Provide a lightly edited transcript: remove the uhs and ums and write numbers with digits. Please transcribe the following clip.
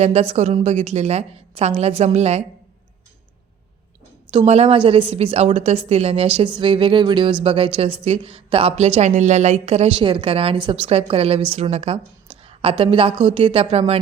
पहिल्यांदाच करून बघितलेला आहे, चांगला जमला आहे. तुम्हाला माझ्या रेसिपीज आवडत असतील आणि असेच वेगवेगळे व्हिडिओज बघायचे असतील तर आपल्या चॅनलला लाईक करा, शेअर करा आणि सबस्क्राईब करायला विसरू नका. आता मी दाखवते त्याप्रमाणे.